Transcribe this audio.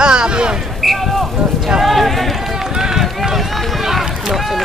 Ah, bien. Chao. No, se lo